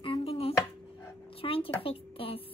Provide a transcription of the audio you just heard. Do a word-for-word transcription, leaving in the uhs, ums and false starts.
I'm gonna trying to fix this.